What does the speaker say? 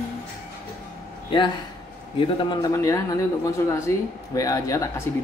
Ya, gitu teman-teman ya. Nanti untuk konsultasi WA aja, tak kasih di